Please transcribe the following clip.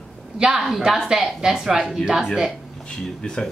Yeah, he does that. That's right, he does that. This side.